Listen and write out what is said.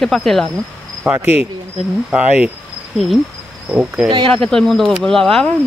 Para aquel lado. Aquí. Ahí. Sí. Ok. Ahí era que todo el mundo lavaba.